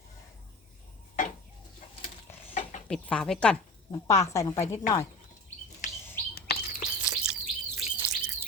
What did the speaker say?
ปิดฝาไว้ก่อน น้ำปลาใส่ลงไปนิดหน่อย